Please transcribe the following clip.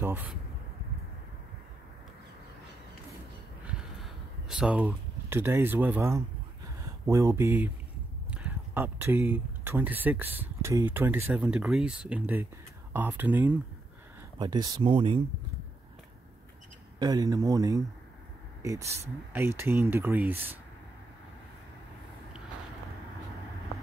Off. So today's weather will be up to 26 to 27 degrees in the afternoon, but this morning, early in the morning, it's 18 degrees.